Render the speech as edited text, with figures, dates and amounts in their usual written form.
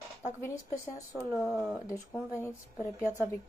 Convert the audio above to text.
Dacă veniți pe sensul, deci cum veniți spre Piața Victoriei,